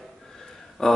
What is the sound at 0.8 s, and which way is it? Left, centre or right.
Speech, centre.